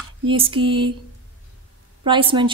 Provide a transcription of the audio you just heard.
ये इसकी price mention.